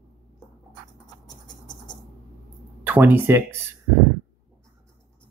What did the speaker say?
26.